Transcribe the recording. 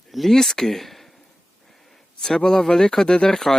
Ліски — це була велика ДДРК.